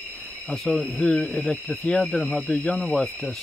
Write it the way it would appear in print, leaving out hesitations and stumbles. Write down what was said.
Alltså hur elektrifierade de här byarna var efter.